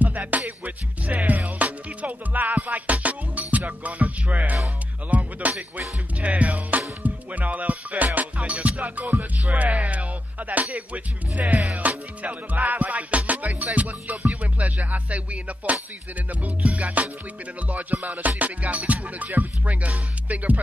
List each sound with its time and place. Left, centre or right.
0.0 s music: right
9.8 s a sound: right
10.5 s music: right
20.2 s speech: right